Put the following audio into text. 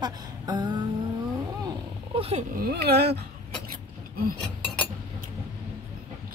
อ้าว